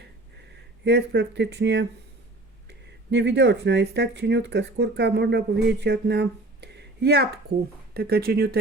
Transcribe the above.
Jest praktycznie niewidoczna. Jest tak cieniutka skórka, można powiedzieć jak na jabłku. Taka cieniuteńka.